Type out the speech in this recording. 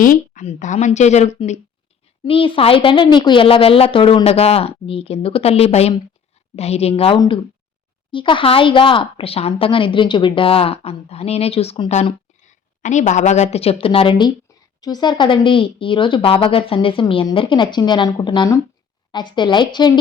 అంతా మంచే జరుగుతుంది. నీ సాయి తండ్రి నీకు ఎల్లవెల్లా తోడు ఉండగా నీకెందుకు తల్లి భయం? ధైర్యంగా ఉండు. ఇక హాయిగా ప్రశాంతంగా నిద్రించు బిడ్డా, అంతా నేనే చూసుకుంటాను అని బాబాగారితో చెప్తున్నారండి. చూశారు కదండి, ఈరోజు బాబాగారి సందేశం మీ అందరికీ నచ్చింది అని అనుకుంటున్నాను. నచ్చితే లైక్ చేయండి.